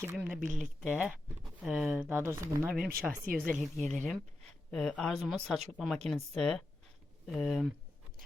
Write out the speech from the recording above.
Ekibimle birlikte, daha doğrusu bunlar benim şahsi özel hediyelerim. Arzu'mun saç kurutma makinesi,